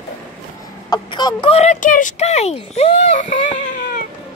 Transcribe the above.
Agora quero os cães.